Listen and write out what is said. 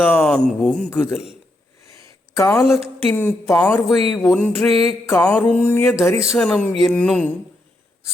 தான் ஓங்குதல். காலத்தின் பார்வை ஒன்றே காருண்ய தரிசனம் என்னும்.